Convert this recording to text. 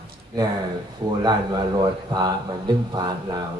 นะโบราณว่ารอดพระมันนึ่งพระลาว